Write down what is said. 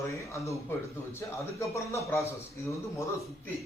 அந்த உப்பை எடுத்து வச்சு அதுக்கப்புறம் தான் ப்ராசஸ். இது வந்து முதல் சுத்தி.